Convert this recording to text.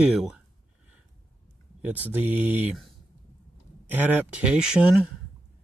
It's the adaptation.